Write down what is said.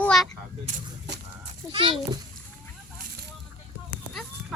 ว ขี้